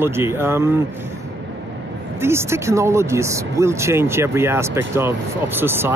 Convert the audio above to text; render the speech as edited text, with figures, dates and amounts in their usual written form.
These technologies will change every aspect of society.